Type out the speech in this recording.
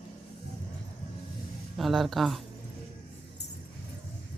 நல்லாயிருக்கா?